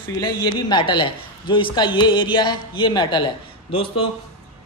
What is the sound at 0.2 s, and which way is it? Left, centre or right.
A man's voice, centre.